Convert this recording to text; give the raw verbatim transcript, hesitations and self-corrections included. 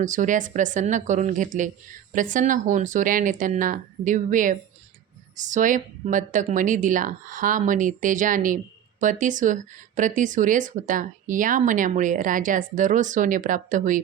सूर्यास प्रसन्न करून घेतले. प्रसन्न होऊन सूर्याने त्यांना दिव्य स्यमंतक मणी दिला. हा मणी तेजाने प्रतिसूर्यच होता. या मण्यामुळे राजास दररोज सोने प्राप्त होई.